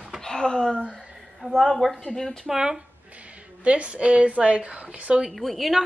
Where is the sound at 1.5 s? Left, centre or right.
Centre.